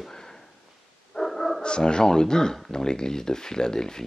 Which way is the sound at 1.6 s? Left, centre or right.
Left.